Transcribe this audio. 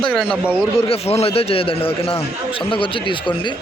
సంతకు రండి అబ్బా, ఊరికూరికే ఫోన్లు అయితే చేయొద్దండి, ఓకేనా? సంతకు వచ్చి తీసుకోండి.